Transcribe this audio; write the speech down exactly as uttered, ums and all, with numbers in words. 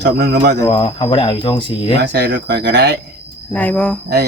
สอบหนึงแล้วบ่ เพราะว่าเขาบ่ได้เอาอยู่ช่องสีเด้ มาใส่รถข่อยก็ได้ ได้บ่ ได้.